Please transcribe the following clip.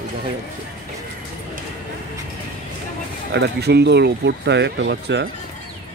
দেখা যাচ্ছে। একটা কি সুন্দর ওপরটায় একটা বাচ্চা।